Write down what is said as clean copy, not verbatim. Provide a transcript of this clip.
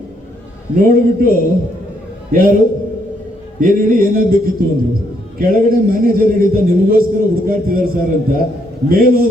ನೋಡ್ಬಿಟ್ಟು, ಯಾರು, ಏನು ಹೇಳಿ, ಏನಾಗಬೇಕಿತ್ತು ಅಂದ್ರು. ಕೆಳಗಡೆ ಮ್ಯಾನೇಜರ್ ಹೇಳಿದ್ದ, ನಿಮಗೋಸ್ಕರ ಹುಡುಕಾಡ್ತಿದ್ದಾರೆ ಸರ್ ಅಂತ. ಮೇಲ್.